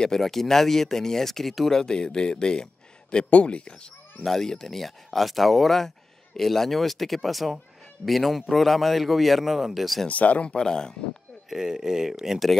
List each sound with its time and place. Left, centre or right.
0.0 s speech: centre; by 3.9 s left
4.2 s speech: centre
10.0 s speech: left
10.5 s speech: centre
11.4 s speech: centre